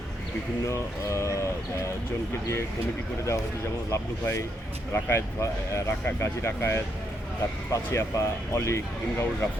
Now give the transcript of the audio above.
বিভিন্ন জনকে দিয়ে কমিটি করে দেওয়া হয়েছে, যেমন লাবলু ভাই, রাকায়েত গাজী রাকায়েত, তারপর প্রাচী আপা, অলিক, ইমরাউল রাফা।